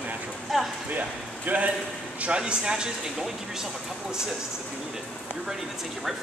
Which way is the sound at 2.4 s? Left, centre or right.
Right.